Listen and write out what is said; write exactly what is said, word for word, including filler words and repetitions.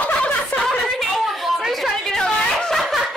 Sorry. I was trying to get it on.